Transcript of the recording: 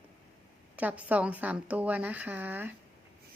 จับ2-3ตัวนะคะ